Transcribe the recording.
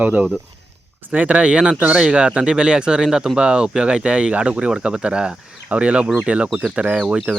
ಹೌದೌದು. ಸ್ನೇಹಿತರೆ, ಏನಂತಂದರೆ ಈಗ ತಂತಿ ಬೇಲಿ ಹಾಕ್ಸೋದ್ರಿಂದ ತುಂಬ ಉಪಯೋಗ ಐತೆ. ಈಗ ಆಡು ಕುರಿ ಹೊಡ್ಕೊಬತ್ತಾರ, ಅವ್ರು ಎಲ್ಲೋ ಬಿಟ್ಬಿಟ್ಟು ಎಲ್ಲೋ ಕೂತಿರ್ತಾರೆ, ಹೋಯ್ತವೆ.